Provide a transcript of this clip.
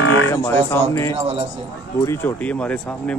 ये हमारे सामने बुरी चोटी हमारे सामने।